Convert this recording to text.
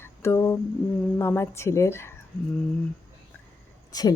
তো মামার ছেলের ছেলে।